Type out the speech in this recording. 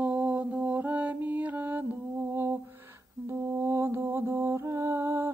До, ре, ми, ре, до, до, до, до, ре.